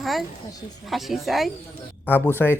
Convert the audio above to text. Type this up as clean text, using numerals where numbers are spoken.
হয়, ফাঁসি চাই। আবু সাইদ।